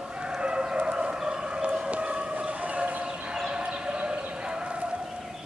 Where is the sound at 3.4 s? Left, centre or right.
Right.